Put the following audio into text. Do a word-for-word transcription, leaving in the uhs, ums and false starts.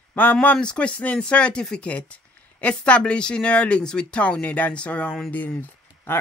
My mom's christening certificate, establishing her links with Townhead and surroundings.